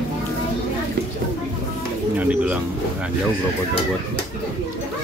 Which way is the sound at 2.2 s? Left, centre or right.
Centre.